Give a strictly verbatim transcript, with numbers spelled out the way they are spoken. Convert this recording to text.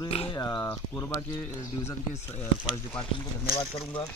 पूरे कोरबा के डिवीज़न के फॉरेस्ट डिपार्टमेंट को धन्यवाद करूंगा।